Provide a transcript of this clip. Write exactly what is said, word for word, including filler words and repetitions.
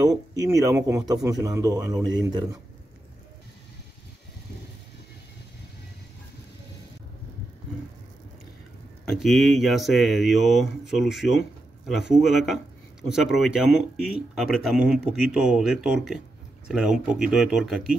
Y miramos cómo está funcionando en la unidad interna. Aquí ya se dio solución a la fuga de acá. Entonces aprovechamos y apretamos un poquito de torque. Se le da un poquito de torque aquí.